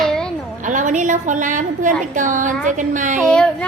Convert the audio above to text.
เอาละวันนี้เราขอลาเพื่อนๆไปก่อน เจอกันใหม่